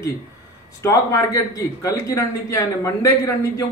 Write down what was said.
की, stock market की कल की रणनीतियां यानी मंडे की रणनीतियों।